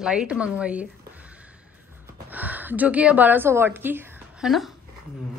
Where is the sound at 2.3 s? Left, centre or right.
Centre.